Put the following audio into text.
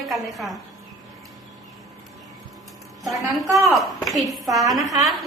กันเลยค่ะ จากนั้นก็ปิดฝานะคะ